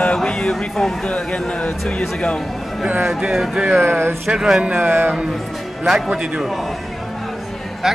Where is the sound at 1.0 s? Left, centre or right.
Left.